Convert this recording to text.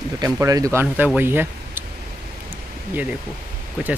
जो टेम्पोररी दुकान होता है वही है। ये देखो कुछ।